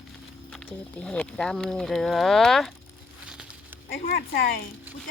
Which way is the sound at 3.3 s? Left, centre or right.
Centre.